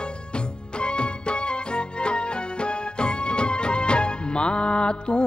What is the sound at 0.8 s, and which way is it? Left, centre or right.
Music, left.